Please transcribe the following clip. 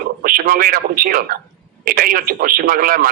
পশ্চিমবঙ্গে এরকম ছিল না। এটাই হচ্ছে পশ্চিমবাংলার।